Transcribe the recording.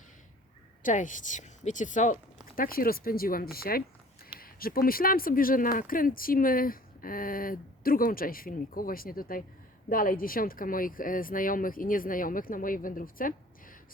Cześć. Wiecie co? Tak się rozpędziłam dzisiaj, że pomyślałam sobie, że nakręcimy drugą część filmiku. Właśnie tutaj dalej dziesiątka moich znajomych i nieznajomych na mojej wędrówce.